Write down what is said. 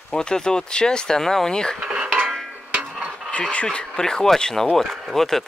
Вот эта вот часть, она у них чуть-чуть прихвачена. Вот это.